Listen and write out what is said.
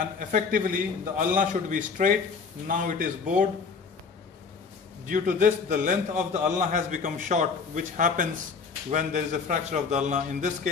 And effectively, the ulna should be straight. Now it is bowed. Due to this, the length of the ulna has become short, which happens when there is a fracture of the ulna. In this case,